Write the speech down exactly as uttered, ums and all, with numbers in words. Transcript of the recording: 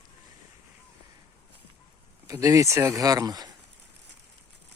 Подивіться, як гарно.